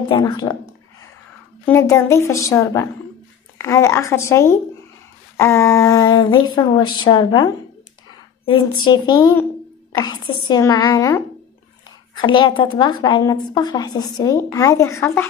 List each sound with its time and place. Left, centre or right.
0.1 s speech: centre
1.7 s a woman's voice: centre